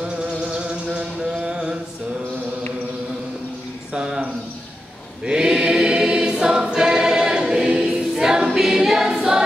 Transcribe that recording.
San. Bishop Felix, Siangpi Lian Suan.